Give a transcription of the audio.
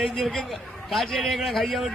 தெரிஞ்சிருக்கு. காய்ச்சலே கையை விட்டு.